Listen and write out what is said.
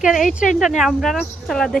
এই ট্রেনটা নিয়ে আমরা চালা।